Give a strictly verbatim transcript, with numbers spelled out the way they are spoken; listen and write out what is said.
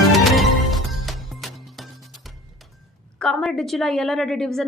కామారెడ్డి జిల్లా ఎల్లారెడ్డి డివిజన్.